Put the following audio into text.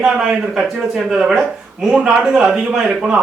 நாகேந்திரன் கட்சியில சேர்ந்ததை விட 3 ஆண்டுகள் அதிகமா இருக்கணும்.